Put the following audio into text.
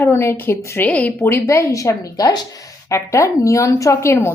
ক্ষেত্রে এই পরিব্যয় হিসাব নিকাশ একটা নিয়ন্ত্রকের মতো।